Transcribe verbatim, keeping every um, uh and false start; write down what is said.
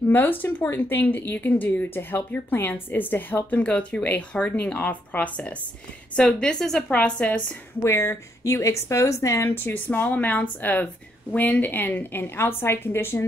Most important thing that you can do to help your plants is to help them go through a hardening off process. So this is a process where you expose them to small amounts of wind and, and outside conditions.